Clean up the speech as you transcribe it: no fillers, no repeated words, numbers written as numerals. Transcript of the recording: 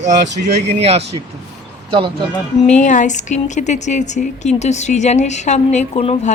সৃজয়কে নিয়ে আসছি একটু, চলো চলো। মেয়ে আইসক্রিম খেতে চেয়েছে, কিন্তু সৃজানের সামনে কোনো।